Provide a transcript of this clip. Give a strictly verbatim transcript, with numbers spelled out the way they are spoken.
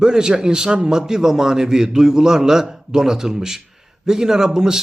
Böylece insan maddi ve manevi duygularla donatılmış. Ve yine Rabbimiz